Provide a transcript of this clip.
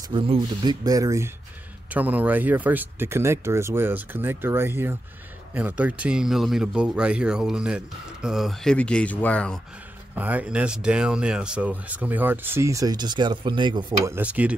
Remove the big battery terminal right here. First, the connector as well. There's a connector right here and a 13 millimeter bolt right here holding that heavy gauge wire on. All right, and that's down there, so it's gonna be hard to see, so you just gotta finagle for it. Let's get it.